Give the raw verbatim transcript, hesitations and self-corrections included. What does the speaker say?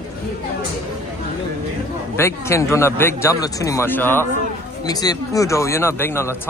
Bag can do na bag jab la chuni masha. Mixi nu do you na bag na la.